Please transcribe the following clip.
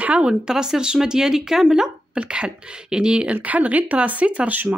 نحاول نطراسي الرشمه ديالي كاملة بالكحل، يعني الكحل غير طراسيت الرشمه.